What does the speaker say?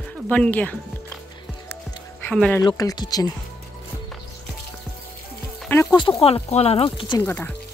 बन गया हमारा लोकल किचन। अनि कस्तो कलर हो किचनको त?